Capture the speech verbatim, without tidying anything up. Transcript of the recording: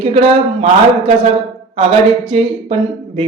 एकीकडं महाविकास आघाडीची पण.